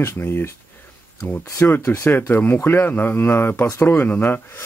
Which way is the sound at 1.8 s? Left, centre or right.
Left.